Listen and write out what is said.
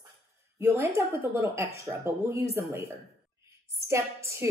You'll end up with a little extra, but we'll use them later. Step 2.